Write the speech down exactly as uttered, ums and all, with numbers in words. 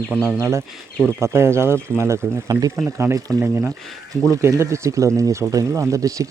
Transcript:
பண்ணாதனால ஒரு பத்தாயிரம் ஜாதகத்துக்கு மேலே இருக்குதுங்க. கண்டிப்பாக என்ன கான்டாக்ட் பண்ணிங்கன்னா உங்களுக்கு எந்த டிஸ்ட்ரிக்டில் நீங்கள் சொல்கிறீங்களோ அந்த டிஸ்ட்ரிக்.